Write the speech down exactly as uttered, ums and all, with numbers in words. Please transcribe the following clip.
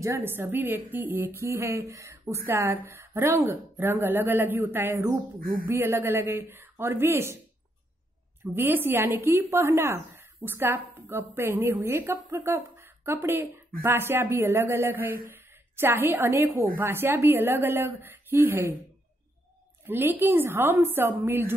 जन, सभी व्यक्ति एक ही है। उसका रंग रंग अलग अलग ही होता है, रूप रूप भी अलग अलग है, और वेश वेश यानी कि पहनाव, उसका पहने हुए कप, कप, कपड़े, भाषा भी अलग अलग है, चाहे अनेक हो भाषा भी अलग अलग ही है, लेकिन हम सब मिलजुल।